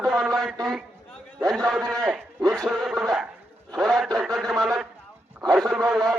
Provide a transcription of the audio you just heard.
Online T यांच्या वतीने 101 रुपया. स्वराज ट्रॅक्टरचे मालक हर्षल भाऊ वाघ.